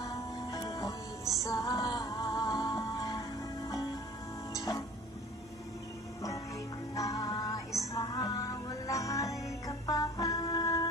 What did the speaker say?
Nag-iisa. Di ko nais mawalay ka pa.